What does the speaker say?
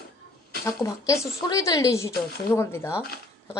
자꾸 밖에서 소리 들리시죠? 죄송합니다. 제가.